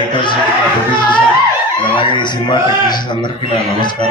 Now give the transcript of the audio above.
Writers, నా producers, అలాగే ఈ సినిమా టెక్నీషియన్స్ అందరికీ నా నమస్కారం.